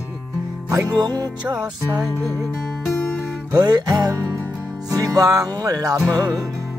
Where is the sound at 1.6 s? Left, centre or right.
Right.